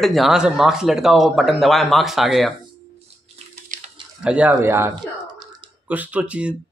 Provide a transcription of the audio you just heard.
जहाँ से मास्क लटका हो बटन दबाए मास्क आ गया। गजब यार, कुछ तो चीज़।